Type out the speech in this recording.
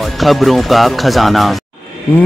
खबरों का खजाना।